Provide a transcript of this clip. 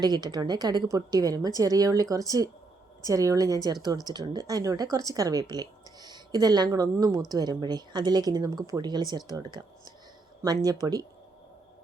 കടുക് ഇട്ടിട്ടുണ്ട്. കടുക് പൊട്ടി വരുമ്പോൾ ചെറിയ ഉള്ളി, കുറച്ച് ചെറിയ ഉള്ളി ഞാൻ ചേർത്ത് കൊടുത്തിട്ടുണ്ട്. അതിന്റെ കൂടെ കുറച്ച് കറിവേപ്പില. ഇതെല്ലാം കൂടെ ഒന്ന് മൂത്ത് വരുമ്പോഴേ അതിലേക്ക് ഇനി നമുക്ക് പൊടികൾ ചേർത്ത് കൊടുക്കാം. മഞ്ഞൾപ്പൊടി,